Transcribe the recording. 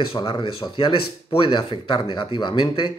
A las redes sociales puede afectar negativamente.